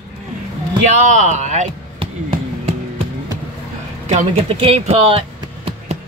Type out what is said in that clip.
Yeah. Come and get the game pot.